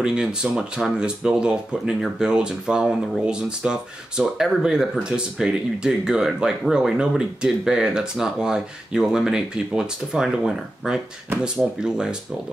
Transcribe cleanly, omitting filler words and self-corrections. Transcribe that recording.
Putting in so much time to this build off, putting in your builds and following the rules and stuff. So everybody that participated, you did good. Like, really, nobody did bad. That's not why you eliminate people. It's to find a winner, right? And this won't be the last build.